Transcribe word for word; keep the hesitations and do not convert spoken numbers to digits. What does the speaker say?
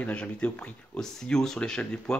Il n'a jamais été pris aussi haut sur l'échelle des poids.